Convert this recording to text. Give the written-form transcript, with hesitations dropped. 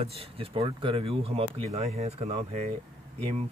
आज जिस प्रोडक्ट का रिव्यू हम आपके लिए लाए हैं इसका नाम है।